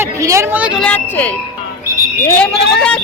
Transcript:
ভিড়ের মধ্যে চলে যাচ্ছে, ভিড়ের মধ্যে কোথায়?